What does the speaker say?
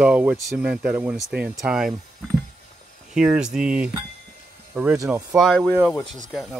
So which meant that it wouldn't stay in time. Here's the original flywheel, which has gotten a